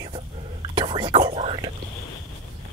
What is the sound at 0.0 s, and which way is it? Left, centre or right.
Whispering, centre.